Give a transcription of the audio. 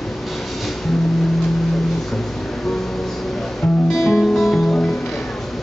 (no speech)